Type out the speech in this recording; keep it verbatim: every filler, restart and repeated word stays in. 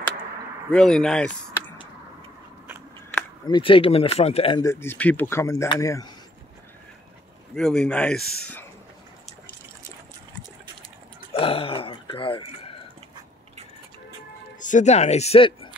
Really nice. Let me take them in the front to end it. These people coming down here. Really nice. Oh, God. Sit down, hey, sit.